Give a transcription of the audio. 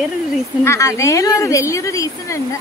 വേറൊരു വലിയൊരു റീസൺ ഉണ്ട്.